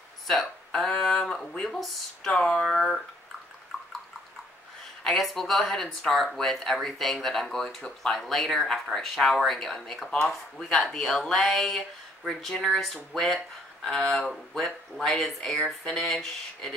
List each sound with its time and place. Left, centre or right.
0.3 s speech: centre
2.3 s speech: centre
2.6 s speech: centre
5.0 s speech: centre